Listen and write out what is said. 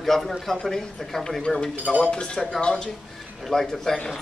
Governor Company, the company where we developed this technology. I'd like to thank them.